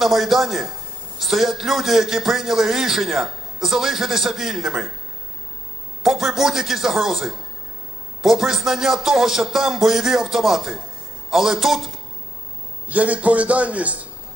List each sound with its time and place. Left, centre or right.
0.0 s a man's voice: centre
6.0 s a man's voice: centre
12.8 s a man's voice: right